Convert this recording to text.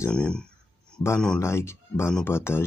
Zanmi m, ba nou like, ba nou pataj.